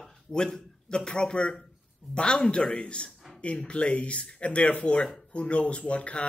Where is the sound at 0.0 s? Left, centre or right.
Centre.